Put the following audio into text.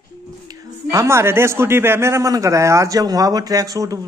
हमारे थे स्कूटी पे, मेरा मन करा है आज जब वहाँ वो ट्रैक सूट।